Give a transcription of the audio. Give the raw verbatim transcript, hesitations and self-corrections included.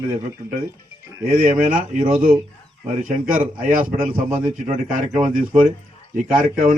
మీద ఎఫెక్ట్ ఉంటుంది. ఏది ఏమైనా ఈరోజు మరి శంకర్ ఐ హాస్పిటల్కి సంబంధించినటువంటి కార్యక్రమం తీసుకొని ఈ కార్యక్రమాన్ని.